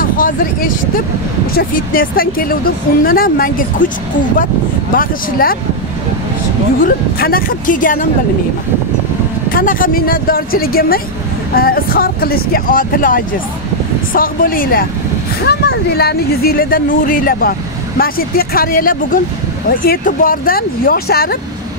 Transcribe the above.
Hozir eshitib, o'sha fitnessdan keluvdim, undan ham menga kuch quvvat bag'ishlab yugurib qanaqa kelganim bilmayman. Qanaqa minnatdorchiligimni izhor qilishga til ojiz. Sog' bo'linglar. Hammanglarni yuzinglarda nuringlar bor. Mana shu yerga qaranglar, bugun e'tibordan yosharib.